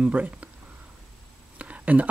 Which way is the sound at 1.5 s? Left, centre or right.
Right.